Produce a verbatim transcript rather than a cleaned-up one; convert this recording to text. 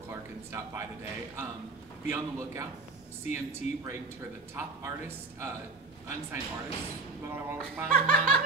Clarkin stopped by today. Um, be on the lookout. C M T ranked her the top artist, uh, unsigned artist.